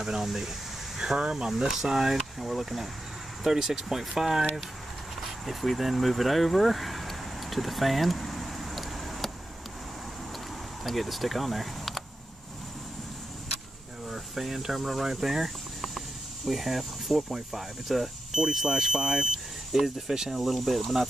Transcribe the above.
Have it on the HERM on this side, and we're looking at 36.5. If we then move it over to the fan, I get to stick on there. We have our fan terminal right there. We have 4.5. It's a 40/5. It is deficient a little bit, but not